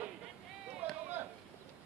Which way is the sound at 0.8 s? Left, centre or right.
Right.